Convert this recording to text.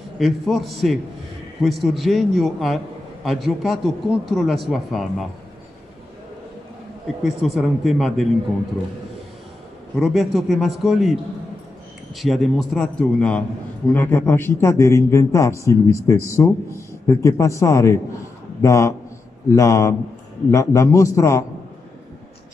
E forse questo genio ha giocato contro la sua fama. E questo sarà un tema dell'incontro. Roberto Cremascoli ci ha dimostrato una capacità di reinventarsi lui stesso, perché passare da la mostra.